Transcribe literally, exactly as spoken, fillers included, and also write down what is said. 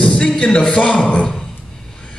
Seeking the Father.